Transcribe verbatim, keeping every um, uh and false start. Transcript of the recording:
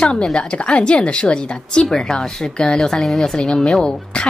上面的这个按键的设计呢，基本上是跟六三零零、六四零零没有太。